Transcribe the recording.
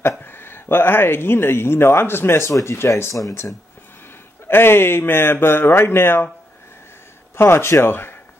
Well, hey, you know, I'm just messing with you, James Slemington. Hey, man, but right now, Poncho.